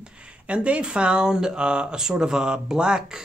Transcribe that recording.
And they found a sort of a black